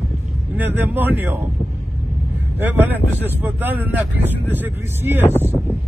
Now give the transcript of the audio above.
Είναι δαιμόνιο. Έβαλεν τους δεσποτάδες να κλείσουν τες εκκλησίες.